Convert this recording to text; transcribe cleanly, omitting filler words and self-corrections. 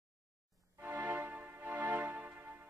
(no speech)